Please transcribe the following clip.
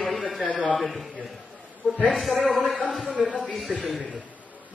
वही बच्चा है जो आपने ठीक किया था। वो thanks करे, उन्होंने कम से कम मेरे पास 20 पेशेंट भेजे।